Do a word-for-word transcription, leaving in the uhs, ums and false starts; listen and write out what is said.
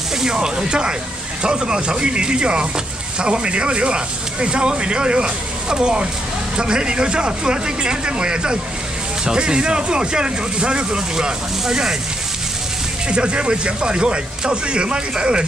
这哦，用炒，炒什么？炒玉米粒就好，炒方面料就啊，你炒方面料就啊，啊无，炒黑里头炒，煮下这个这卖会使。黑里头煮好，下人怎么煮，他就怎么煮了。哎呀，这条这卖两百二块来，超市一盒卖一百二。